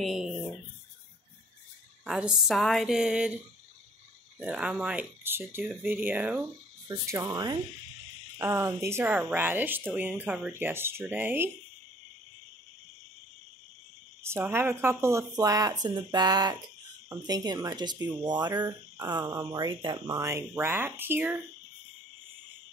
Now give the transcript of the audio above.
I decided that I might should do a video for John. These are our radish that we uncovered yesterday. So I have a couple of flats in the back. I'm thinking it might just be water. I'm worried that my rack here